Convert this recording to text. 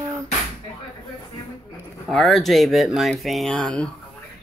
RJ bit my fan.